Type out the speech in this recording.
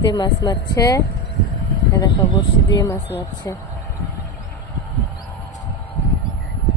মাছ মারছে, দেখো বড়শি দিয়ে মাছ মারছে।